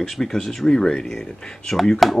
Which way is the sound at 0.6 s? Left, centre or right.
Centre.